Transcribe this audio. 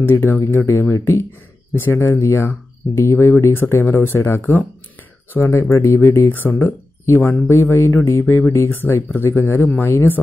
എന്ത് കിട്ടി നമുക്ക്? ഇങ്ങനെ ടേം കിട്ടി. ഇനി ചെയ്യേണ്ട കാര്യം എന്ത് ചെയ്യുക? D y by d x ടേമിൽ ഒരു സൈഡ് ആക്കുക. സോ കണ്ട ഇവിടെ D by D X ഉണ്ട്. ഈ one by y into d by d x ഇപ്പുറത്തേക്ക് വന്നാൽ മൈനസ്.